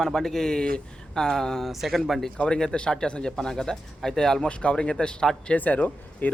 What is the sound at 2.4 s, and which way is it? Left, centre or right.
Speech, centre.